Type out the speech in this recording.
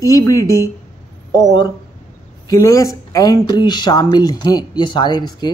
EBD और keyless entry शामिल हैं। ये सारे इसके।